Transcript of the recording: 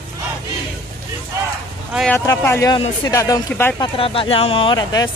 Aí atrapalhando o cidadão que vai para trabalhar uma hora dessa.